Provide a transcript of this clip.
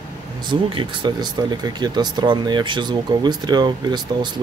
Звуки, кстати, стали какие-то странные. Я вообще звука выстрелов перестал слышать.